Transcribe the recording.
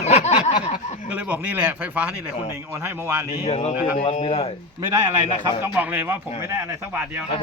ก็เลยบอกนี่แหละไฟฟ้านี่แหละคุณหนิงโอนให้เมื่อวานนี้ ยืนยันว่าพี่อนุวัฒน์ไม่ได้ ไม่ได้อะไรนะครับ ต้องบอกเลยว่าผมไม่ได้อะไรสักบาทเดียวนะ